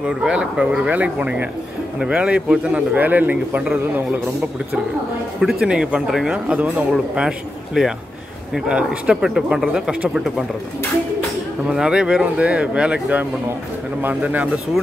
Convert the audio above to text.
ஒரு வேலைக்கு போனீங்க, அந்த வேலையை போச்சுன்னா அந்த வேலையில் நீங்கள் பண்ணுறது வந்து உங்களுக்கு ரொம்ப பிடிச்சிருக்கு, பிடிச்சி நீங்கள் பண்ணுறீங்கன்னா அது வந்து உங்களோட பேஷன் இல்லையா? நீங்கள் இஷ்டப்பட்டு பண்ணுறதும் கஷ்டப்பட்டு பண்ணுறதும். நம்ம நிறைய பேர் வந்து வேலைக்கு ஜாயின் பண்ணுவோம். நம்ம அந்த.